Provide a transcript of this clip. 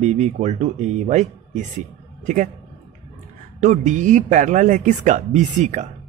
BB equal to AE by AC, ठीक है। तो DE parallel है किसका, BC का।